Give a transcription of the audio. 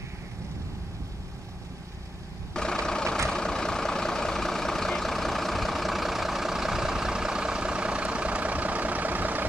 (no speech)